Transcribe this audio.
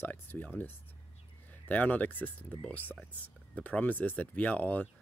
Sides, to be honest. They are not existing, the both sides. The promise is that we are all